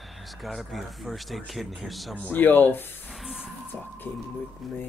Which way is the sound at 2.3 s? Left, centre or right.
Left.